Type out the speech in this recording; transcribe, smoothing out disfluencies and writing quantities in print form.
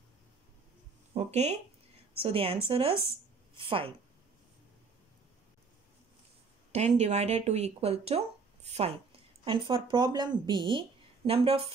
Okay, so the answer is 5. 10 divided 2 equal to 5. And for problem B, number of